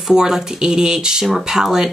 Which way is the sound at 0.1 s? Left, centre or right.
Centre.